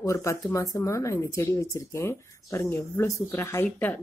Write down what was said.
ஒரு 10 மாசமாக நான் இந்த செடி வச்சுருக்கேன். பாருங்கள் எவ்வளோ சூப்பராக ஹைட்டாக.